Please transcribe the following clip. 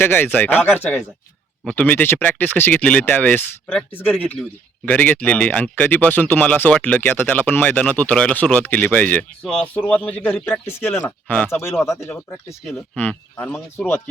त्या गायचं आहे का? हा, घरच्या गायचा. मग तुम्ही त्याची प्रॅक्टिस कशी घेतलेली त्यावेळेस? प्रॅक्टिस घरी घेतली होती. घरी घेतलेली. आणि कधीपासून तुम्हाला असं वाटलं की आता त्याला पण मैदानात उतरवायला सुरुवात केली पाहिजे? सुरुवात म्हणजे घरी प्रॅक्टिस केलं ना, घरचा बैल होता, त्याच्यावर प्रॅक्टिस केलं आणि मग सुरुवात केली.